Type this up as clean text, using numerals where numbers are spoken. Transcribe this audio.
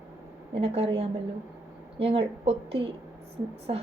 നിനക്കറിയാമല്ലോ, ഞങ്ങൾ ഒത്തിരി.